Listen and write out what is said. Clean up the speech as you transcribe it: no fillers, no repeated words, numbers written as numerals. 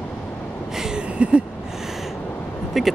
I think